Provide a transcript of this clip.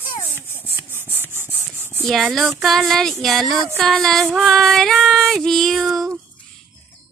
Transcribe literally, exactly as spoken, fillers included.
Yellow color, yellow color, where are you?